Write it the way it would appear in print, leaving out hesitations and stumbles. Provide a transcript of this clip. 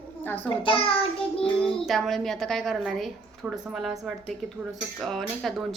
असं होतं. त्यामुळे मी आता काय करणार आहे, थोडंसं मला असं वाटतं की थोडंसं नाही का दोन.